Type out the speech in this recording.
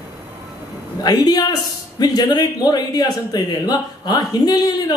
Ideas will generate more ideas ಅಂತ ಇದೆ ಅಲ್ವಾ, ಆ ಹಿನ್ನೆಲೆಯಲ್ಲಿ ನಾವು.